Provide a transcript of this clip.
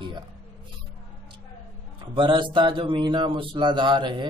किया। बरसता जो मीना मूसलाधार है।